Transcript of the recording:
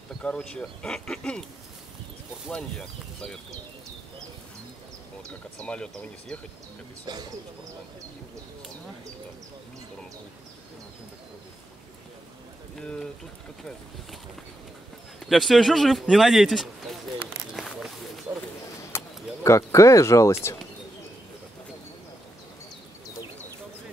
Это, короче, Спортландия советская. Вот как от самолета вниз ехать, к этой самой Спортландии, и вот туда, в ту сторону. Тут какая-то. Я все еще жив, не надейтесь. Какая жалость.